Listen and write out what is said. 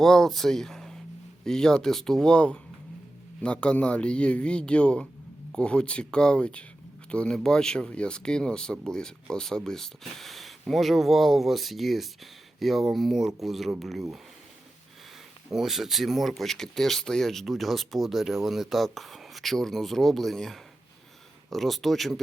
Вал цей. І я тестував. На каналі є відео. Кого цікавить, хто не бачив, я скину особисто. Може, вал у вас є, я вам моркву зроблю. Ось оці морквочки теж стоять, ждуть господаря. Вони так в чорну зроблені. Розточимо.